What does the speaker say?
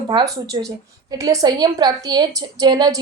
ભાવ સૂચવે છે. એટલે સંયમ પ્રાપ્તિ એ જ જેના.